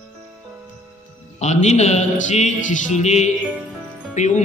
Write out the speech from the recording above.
Anina chi Jishuli khuiung.